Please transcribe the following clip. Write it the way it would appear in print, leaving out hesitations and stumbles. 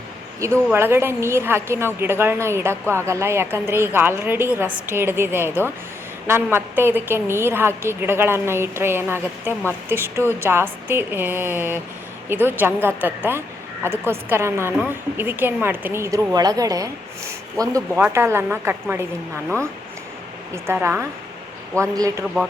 ಇದು ಒಳಗಡೆ ನೀರು ಹಾಕಿ ನಾವು ಗಿಡಗಳನ್ನ ಇಡೋಕ್ಕೂ ಆಗಲ್ಲ, ಯಾಕಂದರೆ ಈಗ ಆಲ್ರೆಡಿ ರಸ್ಟ್ ಹಿಡ್ದಿದೆ ಇದು. ನಾನು ಮತ್ತೆ ಇದಕ್ಕೆ ನೀರು ಹಾಕಿ ಗಿಡಗಳನ್ನು ಇಟ್ಟರೆ ಏನಾಗುತ್ತೆ, ಮತ್ತಿಷ್ಟು ಜಾಸ್ತಿ ಇದು ಜಂಗತ್ತತ್ತೆ. ಅದಕ್ಕೋಸ್ಕರ ನಾನು ಇದಕ್ಕೇನು ಮಾಡ್ತೀನಿ, ಇದ್ರ ಒಳಗಡೆ ಒಂದು ಬಾಟಲನ್ನು ಕಟ್ ಮಾಡಿದ್ದೀನಿ ನಾನು. ಈ ಥರ 1 ಲೀಟ್ರ್.